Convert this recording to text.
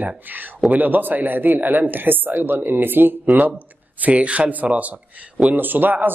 وبالإضافة إلى هذه الآلام تحس أيضا إن في نبض في خلف راسك، وإن الصداع.